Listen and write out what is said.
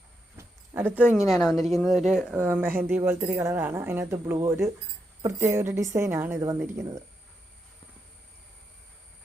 അടുത്തത് ഇങ്ങനെയാണ് വന്നിരിക്കുന്നത്. ഒരു മെഹന്തി പോലത്തെ ഒരു കളറാണ്. അതിനകത്ത് ബ്ലൂ ഒരു പ്രത്യേക ഒരു ഡിസൈനാണ് ഇത് വന്നിരിക്കുന്നത്.